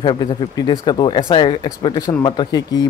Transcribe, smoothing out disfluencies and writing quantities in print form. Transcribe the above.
5 days या 50 days का। तो ऐसा एक्सपेक्टेशन मत रखिए कि।